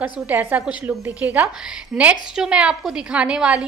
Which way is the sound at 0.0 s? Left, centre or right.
Right.